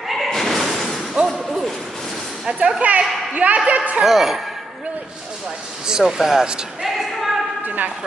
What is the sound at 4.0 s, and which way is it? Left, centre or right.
Speech, centre.